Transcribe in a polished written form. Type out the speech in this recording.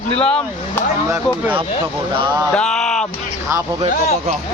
নিলাম। আমরা এখন ডাব খাবো, ডাব। ডাব। হাফ হবে কপা।